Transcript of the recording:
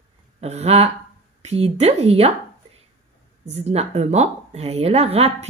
Rapide هي زدنا ement، ها هي la.